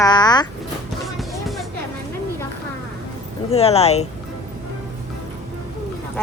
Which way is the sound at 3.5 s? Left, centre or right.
Centre.